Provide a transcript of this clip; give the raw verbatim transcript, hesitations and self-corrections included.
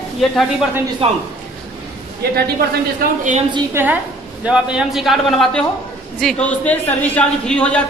ये thirty percent discount, ये thirty percent discount A M C पे है। जब आप A M C card बनवाते हो जी तो उस पर service charge free हो जाता।